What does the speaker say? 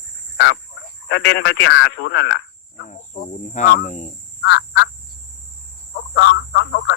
ครับถ้าเด่นไปที่50นั่นล่ะ 50 51 อ่ะครับ62 26ก็